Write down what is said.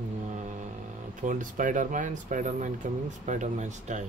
Font Spiderman, Spiderman coming, Spiderman style.